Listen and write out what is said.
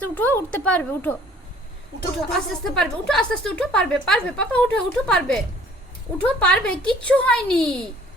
উঠো, উঠতে পারবে, উঠো উঠো, আস্তে আস্তে পারবে, উঠো, আস্তে আস্তে উঠো, পারবে পারবে পাপা, উঠো উঠো, পারবে, উঠো, পারবে, কিচ্ছু হয়নি।